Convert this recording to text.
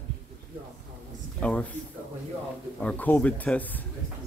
Our COVID test.